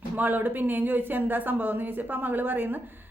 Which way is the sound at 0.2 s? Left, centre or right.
Right.